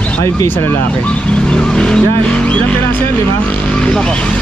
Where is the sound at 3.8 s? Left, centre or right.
Centre.